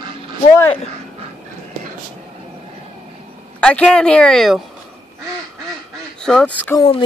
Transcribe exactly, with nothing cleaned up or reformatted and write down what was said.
What? I can't hear you. So let's go on the